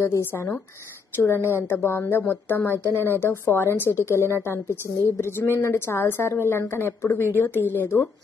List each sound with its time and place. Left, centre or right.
0.0 s a woman's voice: left